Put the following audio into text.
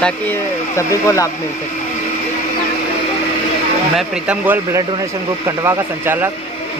ताकि सभी को लाभ मिल सके। मैं Pritam Goyal, blood donation group Khandwa का संचालक।